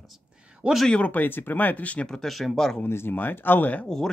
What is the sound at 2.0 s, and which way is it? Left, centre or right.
Speech, centre.